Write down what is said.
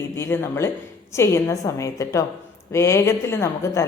രീതിയിൽ നമ്മൾ ചെയ്യുന്ന സമയത്ത് കേട്ടോ. വേഗത്തിൽ നമുക്ക്.